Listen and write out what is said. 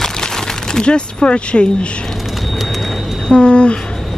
Just for a change.